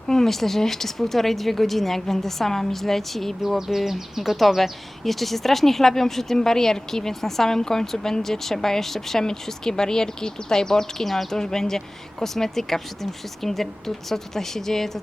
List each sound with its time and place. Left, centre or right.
0.1 s speech: centre
3.7 s speech: centre
4.2 s speech: centre